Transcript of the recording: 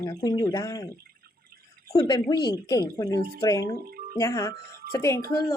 คุณอยู่ได้ คุณเป็นผู้หญิงเก่งคนหนึ่ง strength นะคะ strength ขึ้นเลย